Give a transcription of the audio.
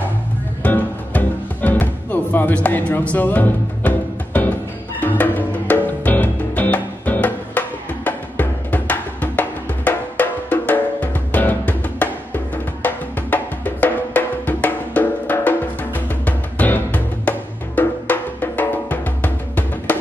Little Father's Day drum solo.